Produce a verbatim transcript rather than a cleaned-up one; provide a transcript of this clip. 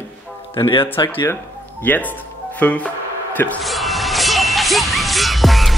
Denn er zeigt dir jetzt fünf Tipps.